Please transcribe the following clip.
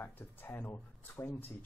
Of 10 or 20.